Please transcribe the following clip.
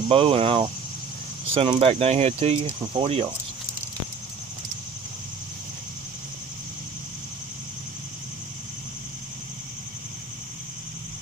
Bow, and I'll send them back down here to you from 40 yards.